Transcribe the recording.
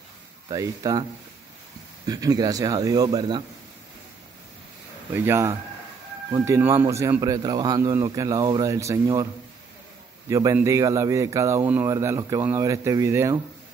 Ahí está. Gracias a Dios, ¿verdad? Pues ya continuamos siempre trabajando en lo que es la obra del Señor. Dios bendiga la vida de cada uno, ¿verdad? Los que van a ver este video.